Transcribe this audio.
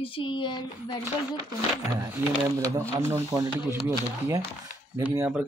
ये वेरिएबल रखते हैं। हाँ, ये मैं बताता हूँ, अननोन क्वांटिटी कुछ भी हो सकती है, लेकिन यहाँ पर।